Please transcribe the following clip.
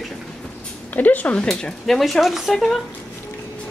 It is showing the picture. Didn't we show it just a second ago?